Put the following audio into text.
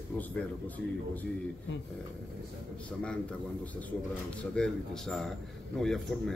Lo svelo così Samantha quando sta sopra il satellite sa, noi a Formella.